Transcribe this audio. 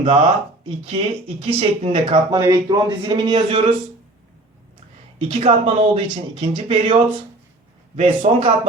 2, 2 şeklinde katman elektron dizilimini yazıyoruz. 2 katman olduğu için ikinci periyot ve son katman.